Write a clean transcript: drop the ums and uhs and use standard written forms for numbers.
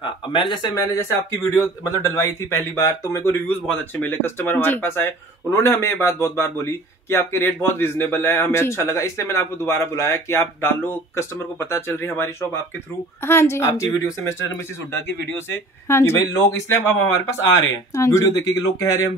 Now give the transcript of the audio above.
हाँ, मैंने जैसे आपकी वीडियो मतलब डलवाई थी पहली बार, तो मेरे को रिव्यूज बहुत अच्छे मिले, कस्टमर हमारे पास आए, उन्होंने हमें ये बात बहुत बार बोली कि आपके रेट बहुत रीजनेबल है, हमें अच्छा लगा, इसलिए मैंने आपको दोबारा बुलाया कि आप डालो, कस्टमर को पता चल रही है हमारी शॉप आपके थ्रू, हाँ जी, आपकी वीडियो से, मिस्टर एंड मिसेस हुड्डा की वीडियो से, कि भाई लोग इसलिए अब हमारे पास आ रहे हैं वीडियो देख के, लोग कह रहे हैं।